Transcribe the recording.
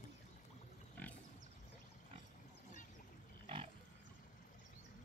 (no speech)